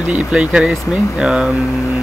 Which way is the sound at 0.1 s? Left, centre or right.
Centre.